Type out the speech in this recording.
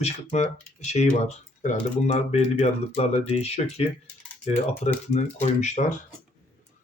Fışkırtma şeyi var. Herhalde bunlar belli bir aralıklarla değişiyor ki aparatını koymuşlar.